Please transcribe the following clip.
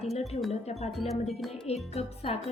पातेलं ठेवलं, त्या पातेल्यामध्ये की नाही 1 कप साखर.